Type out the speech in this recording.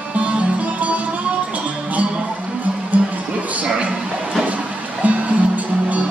Oops, sorry.